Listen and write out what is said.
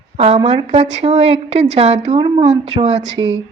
আমার কাছেও একটা জাদুর মন্ত্র আছে।